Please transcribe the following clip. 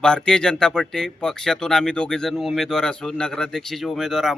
Bharatiya Janata party पक्षातून आम्ही दोघेजण उमेदवार असून नगराध्यक्षाचे उमेदवार.